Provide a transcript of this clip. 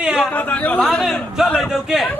તાને જો લઈ જાઉં કે.